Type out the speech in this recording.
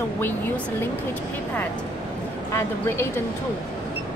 We use linkage pipette and reagent tube.